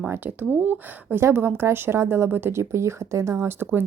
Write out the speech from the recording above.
Тому я би вам краще радила би тоді поїхати на ось таку.